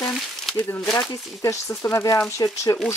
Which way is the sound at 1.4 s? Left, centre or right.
Left.